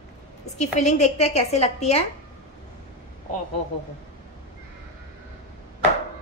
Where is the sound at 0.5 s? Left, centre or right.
Left.